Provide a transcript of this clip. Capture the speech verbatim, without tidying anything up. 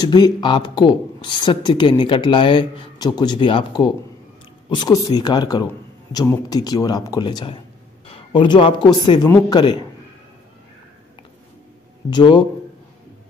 भी आपको सत्य के निकट लाए, जो कुछ भी आपको, उसको स्वीकार करो जो मुक्ति की ओर आपको ले जाए, और जो आपको उससे विमुख करे, जो।